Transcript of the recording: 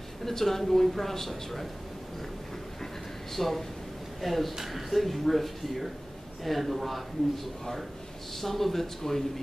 And it's an ongoing process, right? So as things rift here and the rock moves apart, some of it's going to be